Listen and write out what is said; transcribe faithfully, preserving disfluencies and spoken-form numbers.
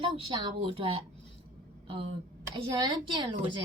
လှုပ်ရှားဖို့အတွက်ဟိုအရမ်းပြန်လိုချင်။